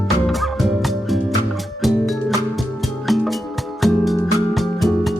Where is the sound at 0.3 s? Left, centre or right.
Centre.